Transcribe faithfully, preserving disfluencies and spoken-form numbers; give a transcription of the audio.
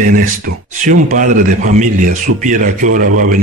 En esto. Si un padre de familia supiera a qué hora va a venir